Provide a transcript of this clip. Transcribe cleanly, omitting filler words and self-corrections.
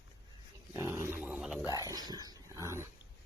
Yan, mga malunggay. Yan.